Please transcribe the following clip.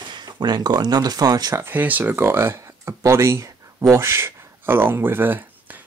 We then got another fire trap here, so we've got a body wash along with a